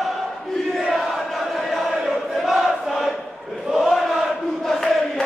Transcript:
Bidean anaia erortzen bazait, besoan hartuta segia.